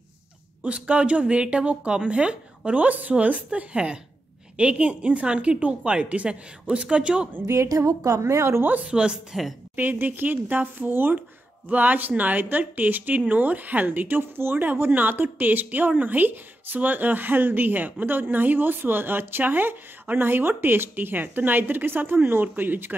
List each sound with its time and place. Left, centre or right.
0.7 s speech: centre
7.4 s a woman's voice: right
8.9 s speech: centre
9.8 s a woman's voice: right